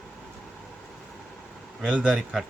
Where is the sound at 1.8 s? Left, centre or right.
Centre.